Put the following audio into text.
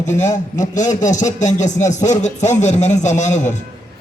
Nükleer dehşet dengesine son vermenin zamanıdır.